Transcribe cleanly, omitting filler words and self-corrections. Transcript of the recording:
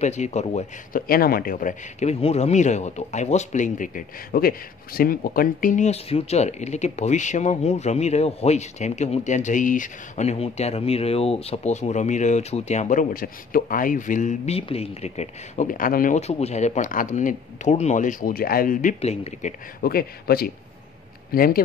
પછી કરવું હોય તો એના માટે વપરાય કે ભાઈ, હું રમી રહ્યો હતો, I was playing cricket, okay? Continuous future એટલે કે ભવિષ્યમાં હું રમી રહ્યો હોઈશ. જેમ કે હું ત્યાં જઈશ અને હું ત્યાં રમી રહ્યો, સપોઝ હું રમી રહ્યો છું ત્યાં, બરોબર છે? તો I will be playing cricket, okay? આ તમને ઓછું પૂછાય છે, પણ આ તમને થોડું નોલેજ હોવું જોઈએ. I will be playing cricket, okay? પછી જેમ કે.